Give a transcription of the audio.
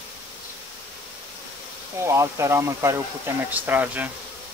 O altă ramă care o putem extrage.